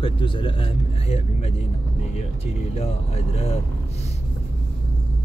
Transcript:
كدوز على اهم الاحياء بالمدينة اللي هي تيليلا، ادرار.